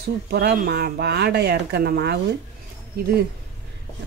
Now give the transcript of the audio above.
சூப்பராக வாடையாக இருக்குது அந்த மாவு. இது.